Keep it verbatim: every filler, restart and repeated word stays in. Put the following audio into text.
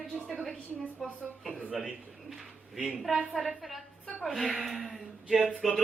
Zaliczyć tego w jakiś inny sposób. Zaliczy. Win. Praca, referat, cokolwiek. Dziecko.